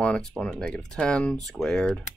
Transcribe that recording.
1 exponent negative 10 squared.